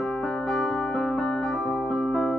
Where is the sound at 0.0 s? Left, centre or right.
Centre.